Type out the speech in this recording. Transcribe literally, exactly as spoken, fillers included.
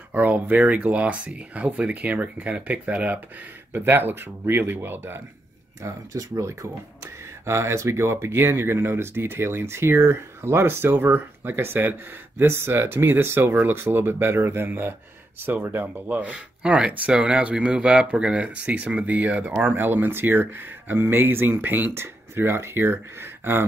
are all very glossy. Hopefully the camera can kind of pick that up, but that looks really well done. Uh, just really cool. Uh, as we go up again, you're gonna notice detailings here. A lot of silver. Like I said, this uh, to me, this silver looks a little bit better than the silver down below. All right, so now as we move up, we're gonna see some of the, uh, the arm elements here. Amazing paint throughout here. Um,